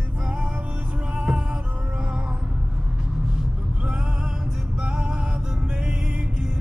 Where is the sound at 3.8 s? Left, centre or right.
Centre.